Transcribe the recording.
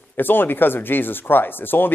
It's only because of Jesus Christ. It's only